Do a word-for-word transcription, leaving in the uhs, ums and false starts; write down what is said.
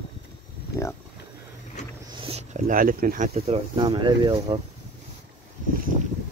يا خلها علف من حتى تروح تنام على بيضها.